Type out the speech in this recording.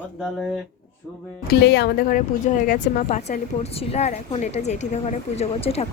ঢুকলেই আমাদের ঘরে পুজো হয়ে গেছে, মা পাঁচালি পড়ছিল, আর এখন এটা জেঠিদের ঘরে পুজো করছে। ঠাকুর।